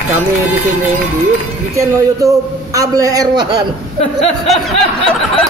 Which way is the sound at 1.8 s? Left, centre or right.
Centre.